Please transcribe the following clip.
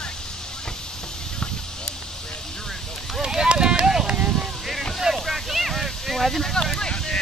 Hey, Evan. Go, Evan.